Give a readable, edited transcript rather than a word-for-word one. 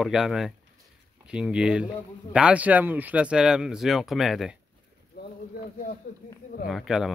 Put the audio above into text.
Borgami keyingi yil дальше ham ushlasa ham ziyon qilmaydi. Ularni o'zgarishi yaxshi, tez semiradi. Akalar.